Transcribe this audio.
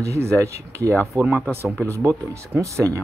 Reset, que é a formatação pelos botões, com senha.